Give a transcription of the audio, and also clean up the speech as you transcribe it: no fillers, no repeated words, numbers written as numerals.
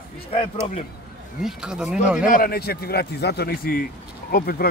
Viš kaj je problem? Nikada 100 dinara neće ti vrati, zato nisi opet pravi.